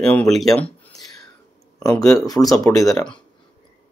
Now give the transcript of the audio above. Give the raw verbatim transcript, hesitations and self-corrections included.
വിളിക്കാം, നമുക്ക് full support ചെയ്ത് തരാം.